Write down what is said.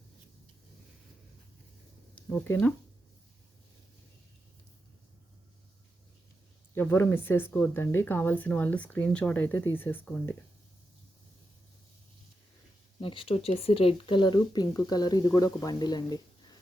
ఓకేనా? ఎవ్వరు మిస్ చేసుకోవద్దండి. కావాల్సిన వాళ్ళు స్క్రీన్ షాట్ అయితే తీసేసుకోండి. నెక్స్ట్ వచ్చేసి red colour, pink colour, ఇది కూడా ఒక బండిల్ అండి.